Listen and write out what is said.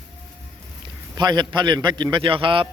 พาเห็ดพาเล่นพากินพาเที่ยวครับ